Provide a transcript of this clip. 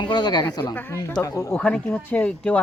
করা জায়গা গেছিলাম। তো ওখানে কি হচ্ছে কেউ?